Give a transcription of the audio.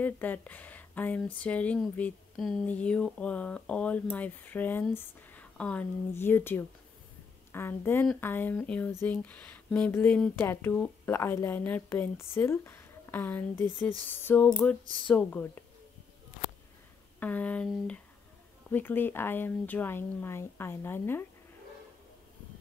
That I am sharing with you all my friends on YouTube. And then I am using Maybelline Tattoo Eyeliner Pencil, and this is so good, so good. And quickly I am drawing my eyeliner.